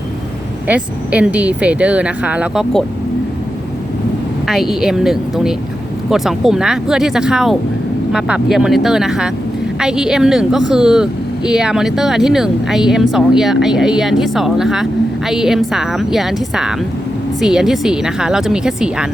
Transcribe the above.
SND fader นะคะ แล้วก็กด IEM 1 ตรงนี้ กด 2 ปุ่มนะ เพื่อที่จะเข้ามาปรับ ear monitor นะคะ IEM 1 ก็คือ ear monitor อันที่ 1 IEM 2 ear อันที่ 2 นะคะ IEM 3 ear อันที่ 3 4 อันที่ 4 นะคะ เราจะมีแค่ 4 อัน